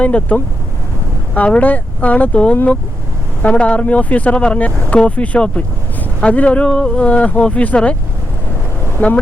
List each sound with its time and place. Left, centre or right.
0.0 s speech: left
9.0 s speech: left